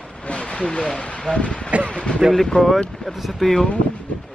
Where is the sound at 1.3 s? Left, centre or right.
Left.